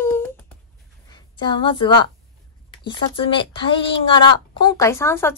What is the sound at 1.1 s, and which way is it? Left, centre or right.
A woman's voice, centre.